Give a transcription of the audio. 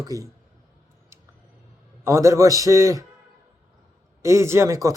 কি আমাদের বয়সে এই যে আমি কথা।